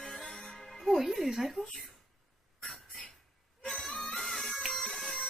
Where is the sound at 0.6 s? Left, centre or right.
Centre.